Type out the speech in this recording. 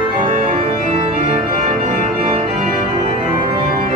(no speech)